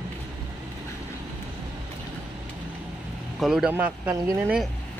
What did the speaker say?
Kalau udah makan gini nih,